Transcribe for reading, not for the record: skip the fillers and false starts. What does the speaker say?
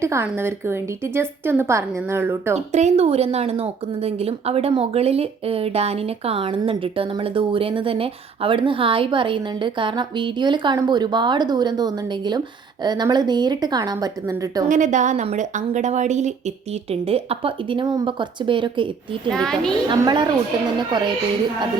കാണുന്നവർക്ക് വേണ്ടിയിട്ട് ജസ്റ്റ് ഒന്ന് പറഞ്ഞെന്നേ ഉള്ളൂ കേട്ടോ. ഇത്രയും ദൂരം നിന്നാണ് നോക്കുന്നതെങ്കിലും അവിടെ മുകളിൽ ഡാനിനെ കാണുന്നുണ്ട് കേട്ടോ. നമ്മൾ ദൂരെ നിന്ന് തന്നെ അവിടുന്ന് ഹായ് പറയുന്നുണ്ട്. കാരണം വീഡിയോയിൽ കാണുമ്പോൾ ഒരുപാട് ദൂരം തോന്നുന്നുണ്ടെങ്കിലും നമ്മൾ നേരിട്ട് കാണാൻ പറ്റുന്നുണ്ട് കേട്ടോ. അങ്ങനെ ദാ നമ്മൾ അങ്കണവാടിയിൽ എത്തിയിട്ടുണ്ട്. അപ്പോൾ ഇതിനു മുമ്പ് കുറച്ച് പേരൊക്കെ എത്തിയിട്ടുണ്ട് കേട്ടോ. നമ്മളെ റൂട്ടിൽ നിന്ന് തന്നെ കുറേ പേര് അതിൽ.